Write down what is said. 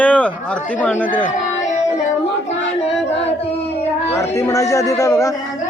आरती म्हणण्यात रे. आरती म्हणायची आधी काय बघा.